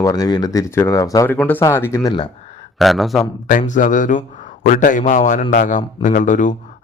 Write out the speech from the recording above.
പറഞ്ഞ് വീണ്ടും തിരിച്ചു വരുന്ന അവസ്ഥ അവരെ കൊണ്ട് സാധിക്കുന്നില്ല. കാരണം സംടൈംസ് അതൊരു ടൈം ആവാനുണ്ടാകാം നിങ്ങളുടെ ഒരു.